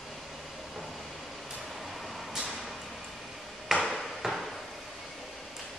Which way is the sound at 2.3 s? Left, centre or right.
Centre.